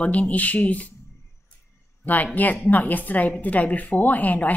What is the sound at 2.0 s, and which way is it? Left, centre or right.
Speech, left.